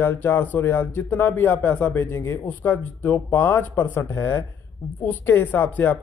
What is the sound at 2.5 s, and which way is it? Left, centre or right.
Speech, left.